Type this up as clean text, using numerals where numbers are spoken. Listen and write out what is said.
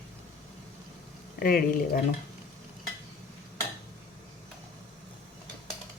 Ready લેવાનું.